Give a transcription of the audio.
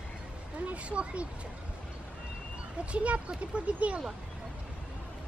Та знайшло хибче. Каченятко, ти побідила.